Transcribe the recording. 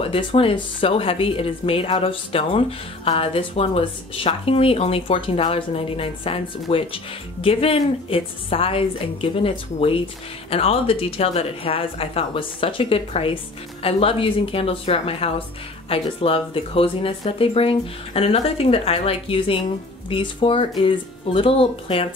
This one is so heavy. It is made out of stone. This one was shockingly only $14.99, which given its size and given its weight and all of the detail that it has, I thought was such a good price. I love using candles throughout my house. I just love the coziness that they bring. And another thing that I like using these for is little plants.